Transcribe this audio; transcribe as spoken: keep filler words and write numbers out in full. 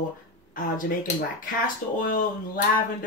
uh, Jamaican black castor oil, lavender.